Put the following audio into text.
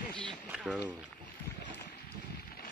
Incredible.